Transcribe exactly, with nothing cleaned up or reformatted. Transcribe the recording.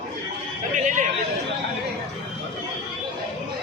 தம்பி, நில்லு.